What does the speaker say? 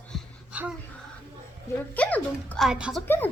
한 10개는 너무, 아니 5개는.